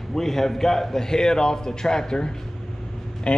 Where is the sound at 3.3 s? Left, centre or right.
Left.